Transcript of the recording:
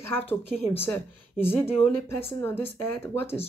Have to kill himself? Is he the only person on this earth? What is